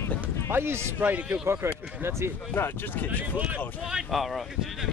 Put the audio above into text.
I use spray to kill cockroaches, and that's it. No, it just keeps your foot cold. Oh, right.